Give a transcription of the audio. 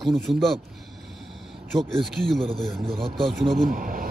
Konusunda çok eski yıllara dayanıyor. Hatta Sinop'un